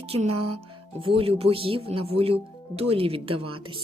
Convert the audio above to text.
На волю богів, на волю долі віддаватися.